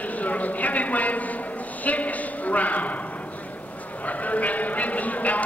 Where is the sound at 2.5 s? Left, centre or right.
Left.